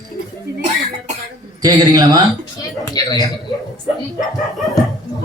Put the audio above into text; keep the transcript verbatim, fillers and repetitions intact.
கேக்குறீங்களாம்மா? கேட்குறேன்.